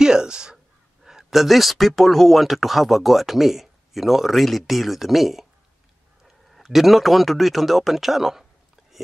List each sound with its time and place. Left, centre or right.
0.0 s speech: centre